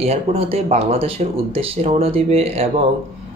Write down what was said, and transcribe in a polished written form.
Airport হতে বাংলাদেশের উদ্দেশ্যে রওনা দিবে এবং।